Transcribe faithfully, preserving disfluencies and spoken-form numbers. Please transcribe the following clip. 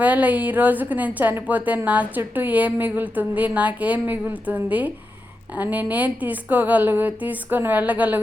ఒకవేళ ఈ రోజుకు నేను చనిపోతే నా చుట్టూ ఏం మిగులుతుంది, నాకేం మిగులుతుంది, నేనేం తీసుకోగలుగు తీసుకొని వెళ్ళగలుగు.